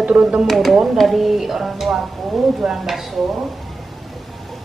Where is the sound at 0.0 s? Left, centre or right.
Right.